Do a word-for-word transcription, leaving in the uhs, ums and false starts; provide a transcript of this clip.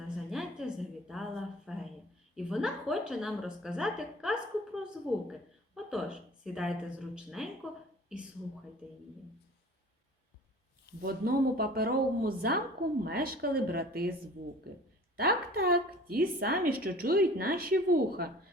На заняття завітала фея, і вона хоче нам розказати казку про звуки. Отож, сідайте зручненько і слухайте її. В одному паперовому замку мешкали брати звуки. Так, так, ті самі, що чують наші вуха.